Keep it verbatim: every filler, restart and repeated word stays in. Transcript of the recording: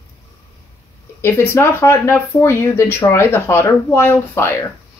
If it's not hot enough for you, then try the hotter wildfire.